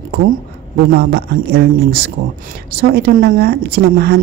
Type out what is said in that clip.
Ko, bumaba ang earnings ko. So ito na nga, sinamahan.